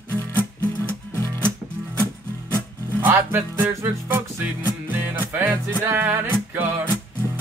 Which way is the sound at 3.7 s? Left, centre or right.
Right.